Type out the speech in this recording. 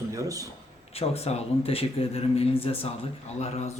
Diyoruz. Çok sağ olun. Teşekkür ederim. Elinize sağlık. Allah razı